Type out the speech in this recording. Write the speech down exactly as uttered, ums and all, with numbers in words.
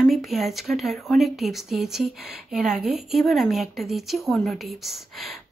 আমি পেঁয়াজ কাটার অনেক টিপস দিয়েছি এর আগে, এবার আমি একটা দিচ্ছি অন্য টিপস।